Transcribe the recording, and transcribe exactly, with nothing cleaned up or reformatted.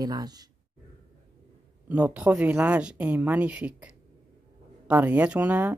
Village. Notre village est magnifique. قريتنا.